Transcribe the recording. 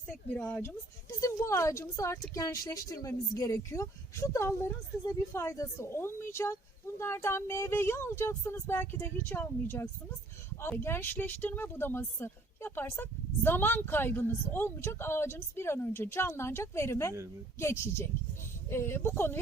Bir ağacımız. Bizim bu ağacımızı artık gençleştirmemiz gerekiyor. Şu dalların size bir faydası olmayacak. Bunlardan meyveyi alacaksınız, belki de hiç almayacaksınız. Gençleştirme budaması yaparsak zaman kaybınız olmayacak. Ağacınız bir an önce canlanacak, verime geçecek. Bu konuya